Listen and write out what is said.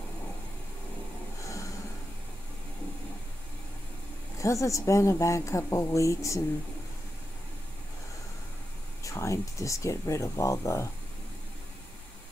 Because it's been a bad couple weeks and trying to just get rid of all the